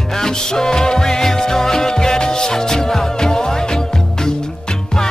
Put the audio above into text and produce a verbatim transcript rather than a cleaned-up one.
I'm sure he's gonna get. Shut your mouth, boy.